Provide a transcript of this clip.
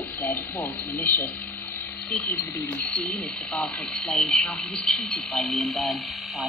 Said was malicious. Speaking to the BBC, Mr. Barker explained how he was treated by Liam Byrne.